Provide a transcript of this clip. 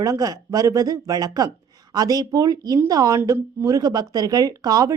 முழங்க வருவது வழக்கம். அதேபோல் இந்த ஆண்டும் முருக பக்தர்கள் காவடி.